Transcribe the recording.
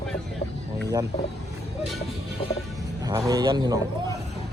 พ่อใหญ่ยัน หาพ่อใหญ่ยันพี่น้อง